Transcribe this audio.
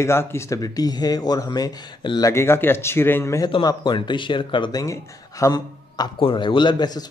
कि स्टेबिलिटी है और हमें लगेगा कि अच्छी रेंज में है तो हम आपको एंट्री शेयर कर देंगे। हम आपको रेगुलर बेसिस।